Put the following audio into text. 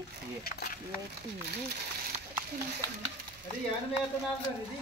Sige. Ria, ano na yata natin?